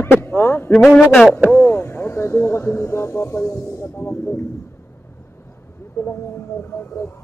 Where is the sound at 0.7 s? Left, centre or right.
Centre.